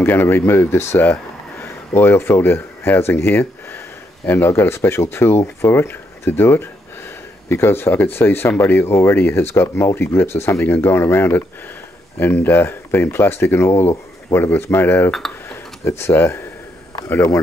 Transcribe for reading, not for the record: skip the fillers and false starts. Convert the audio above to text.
I'm going to remove this oil filter housing here, and I've got a special tool for it to do it, because I could see somebody already has got multi-grips or something and gone around it, and being plastic and all, or whatever it's made out of, it's I don't want